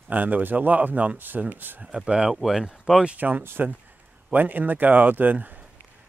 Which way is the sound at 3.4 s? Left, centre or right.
Right.